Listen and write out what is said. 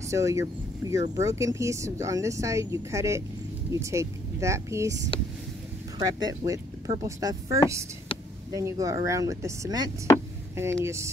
So your broken piece on this side, you cut it, you take that piece, prep it with the purple stuff first, then you go around with the cement, and then you just